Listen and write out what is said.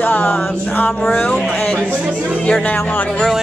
Amru, and you're now on Ruin.